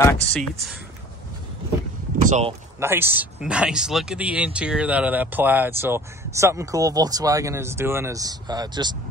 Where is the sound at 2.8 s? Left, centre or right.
Centre.